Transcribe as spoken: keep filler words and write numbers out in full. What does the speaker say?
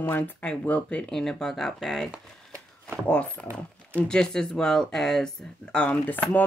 Ones I will put in a bug out bag also, just as well as um, the small.